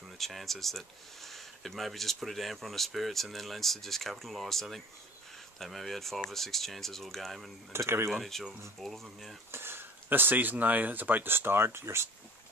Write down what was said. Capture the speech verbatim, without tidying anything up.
From the chances that it maybe just put a damper on the spirits, and then Leinster just capitalised. I think they maybe had five or six chances all game and, and took, took everyone. advantage of mm. all of them. Yeah. This season now is about to start. You're